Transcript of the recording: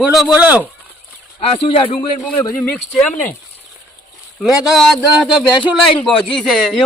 બોલો બોલો. આ શું છે? આ ડુંગળી ને બુંગળી બધી મિક્સ છે એમ ને? મેં તો આ 10 તો ભેંસું લાઈન બોજી છે.